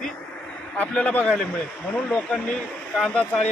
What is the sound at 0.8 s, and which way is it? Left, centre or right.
A man's voice, centre.